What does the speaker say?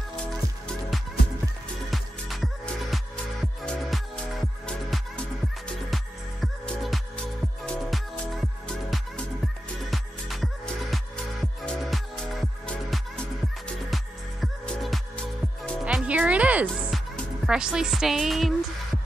And here it is, freshly stained.